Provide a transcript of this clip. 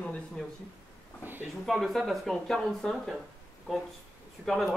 Ont dessiné aussi. Et je vous parle de ça parce qu'en 45, quand Superman